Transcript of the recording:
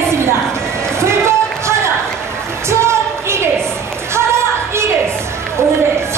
불꽃 한화, 투혼 이글스, 한화 이글스. 오늘의.